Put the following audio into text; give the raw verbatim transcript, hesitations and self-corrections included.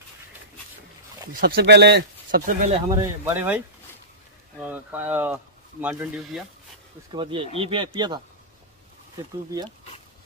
सबसे पहले सबसे पहले हमारे बड़े भाई माउंटेन ड्यू पिया, उसके बाद ये ये पिया पिया था, फिर तू पिया।